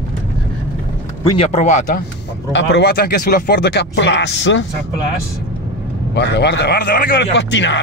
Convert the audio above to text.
Quindi approvata? Approvata anche sulla Ford Ka Plus. K Plus. Guarda, guarda, guarda, guarda che bel pattinato.